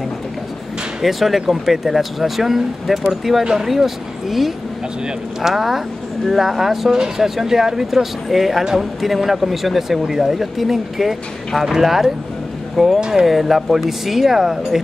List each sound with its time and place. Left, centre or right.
1.0 s speech: centre
13.0 s speech: centre
13.3 s speech: centre